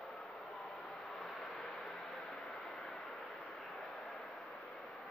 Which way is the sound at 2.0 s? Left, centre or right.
Centre.